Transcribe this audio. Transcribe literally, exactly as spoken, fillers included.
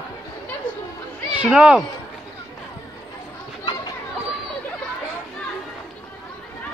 Şınav.